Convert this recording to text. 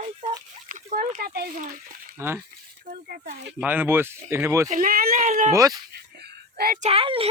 কলকাতায় যাই। হ্যাঁ। কলকাতায়। ভাই, এখানে বস, এখানে বস। না না না। বস। ছাড়।